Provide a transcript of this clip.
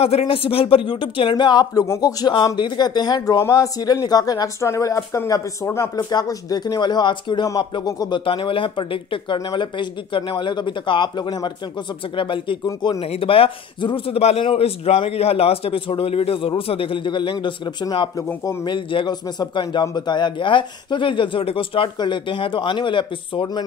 नाज़रीन helper YouTube channel में आप लोगों को खुश आमदीद कहते हैं। ड्रामा सीरियल निकाह के नेक्स्ट आने वाले अपकमिंग एपिसोड में आप लोग क्या कुछ देखने वाले हो, आज की वीडियो हम आप लोगों को बताने वाले हैं, प्रेडिक्ट करने वाले, पेशगी करने वाले हैं। तो अभी तक आप लोगों ने हमारे चैनल को सब्सक्राइब बल्कि उनको नहीं दबाया, जरूर से दबा लेना और इस ड्रामे की जो है लास्ट एपिसोड वाली वीडियो जरूर से देख लीजिएगा, लिंक डिस्क्रिप्शन में आप लोगों को मिल जाएगा, उसमें सबका अंजाम बताया गया है। तो चलिए जल्द से वीडियो को स्टार्ट कर लेते हैं। तो आने वाले एपिसोड में।